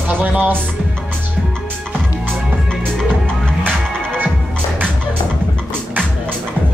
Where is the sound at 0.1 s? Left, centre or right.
Right.